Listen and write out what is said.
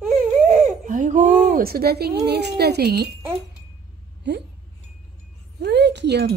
아이고, 수다쟁이네, 수다쟁이. 응? 귀염이.